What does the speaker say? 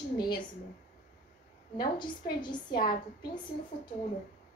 Mesmo. Não desperdice água, pense no futuro.